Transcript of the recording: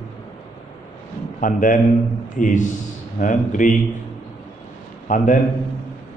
And then is Greek, and then